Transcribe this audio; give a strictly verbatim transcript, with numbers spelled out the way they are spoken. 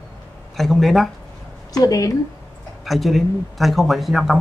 Thầy không đến á? Chưa đến. Thầy chưa đến, thầy không phải sinh năm tám.